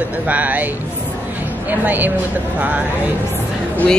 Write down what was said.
With the vibes. In Miami with the vibes. We